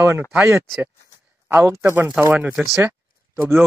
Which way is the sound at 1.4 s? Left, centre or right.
Right.